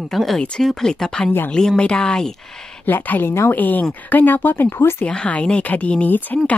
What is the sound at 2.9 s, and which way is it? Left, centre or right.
Speech, left.